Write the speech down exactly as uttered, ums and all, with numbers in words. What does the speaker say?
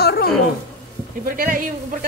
Rumbo. ¿Y por qué, y por qué?